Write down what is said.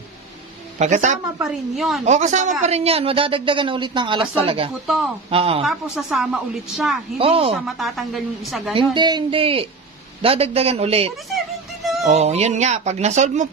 Kasama pa rin yun. Oh, kasama pa rin yan. Madadagdagan ulit ng alas talaga. Ko to. Oo. Tapos sasama ulit siya. Hindi siya matatanggal yung isa ganon. Hindi. Dadagdagan ulit. 70 na. Oh, yun nga. Pag nasolve mo